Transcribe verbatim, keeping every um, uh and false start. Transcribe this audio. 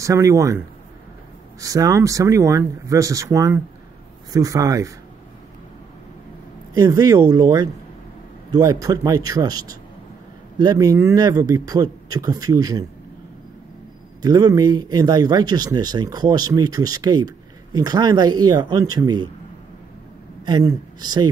seventy-one. Psalm seventy-one, verses one through five. In thee, O Lord, do I put my trust. Let me never be put to confusion. Deliver me in thy righteousness and cause me to escape. Incline thy ear unto me and save.